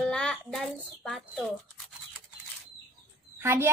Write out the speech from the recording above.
Bola dan sepatu. Hadiah.